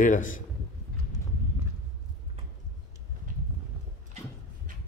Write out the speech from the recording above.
Eləsin.